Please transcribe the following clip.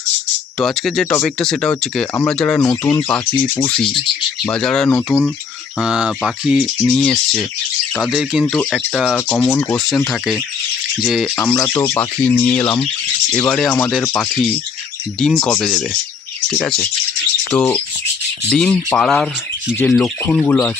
তো আজকের যে টপিকটা সেটা হচ্ছে কি, আমরা যারা নতুন পাখি পুষি বা যারা নতুন পাখি নিয়ে এসছে তাদের কিন্তু একটা কমন কোশ্চেন থাকে যে আমরা তো পাখি নিয়ে এলাম, এবারে আমাদের পাখি ডিম কবে দেবে, ঠিক আছে? তো ডিম পাড়ার যে লক্ষণগুলো আছে।